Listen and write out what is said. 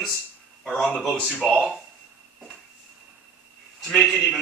Are on the Bosu ball. To make it even